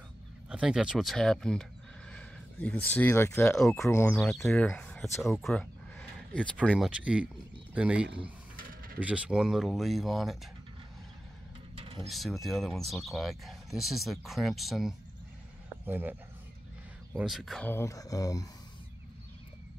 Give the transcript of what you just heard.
I think that's what's happened. You can see like that okra one right there. That's okra. It's pretty much been eaten. There's just one little leaf on it. Let me see what the other ones look like. This is the crimson, wait a minute. What is it called?